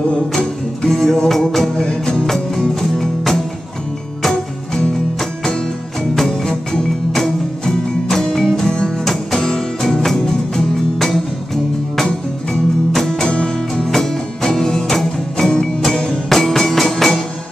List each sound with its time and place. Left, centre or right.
0.8 s music: centre
2.2 s music: centre
6.1 s music: centre
13.8 s music: centre